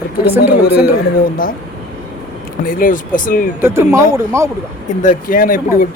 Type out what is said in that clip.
அற்புதமான ஒரு அனுபவம் தான். ஆனால் இதில் ஒரு ஸ்பெஷல் திரும்ப மாவு போடு, மாவு போடுக்கா. இந்த கேனை எப்படி.